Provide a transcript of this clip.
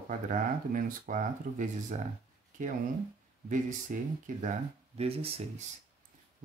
Quadrado menos 4 vezes A, que é 1, vezes C, que dá 16.